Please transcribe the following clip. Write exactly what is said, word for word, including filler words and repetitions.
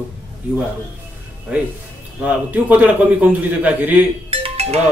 युवाहरू है। र अब त्यो कतिवटा कमी कमजोरी देख्दाखेरि र।